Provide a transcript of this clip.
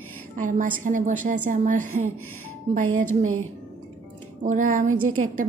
আর মাঝখানে বসে আছে আমার ভাইয়ের মেয়ে। ওরা আমি যে কেকটা